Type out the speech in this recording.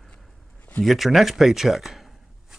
You get your next paycheck.